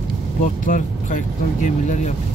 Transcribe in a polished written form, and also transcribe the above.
Botlar, kayıklar, gemiler yapılıyor.